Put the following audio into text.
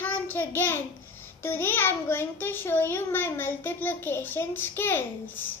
Ekansh again. Today I'm going to show you my multiplication skills.